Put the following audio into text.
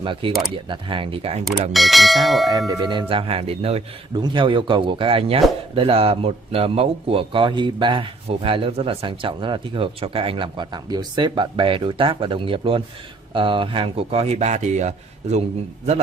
Mà khi gọi điện đặt hàng thì các anh vui lòng nhớ chính xác hộ em để bên em giao hàng đến nơi đúng theo yêu cầu của các anh nhé. Đây là một mẫu của Cohiba, hộp hai lớp rất là sang trọng, rất là thích hợp cho các anh làm quà tặng biếu sếp, bạn bè, đối tác và đồng nghiệp luôn. Hàng của Cohiba thì dùng rất là